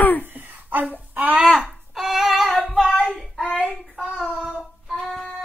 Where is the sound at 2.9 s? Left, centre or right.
Left.